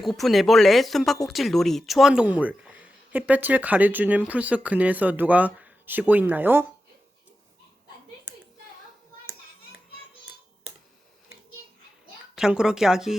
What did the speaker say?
고픈 애벌레, 숨바꼭질 놀이, 초원동물. 햇볕을 가려주는 풀숲 그늘에서 누가 쉬고 있나요? 장꾸러기 아기.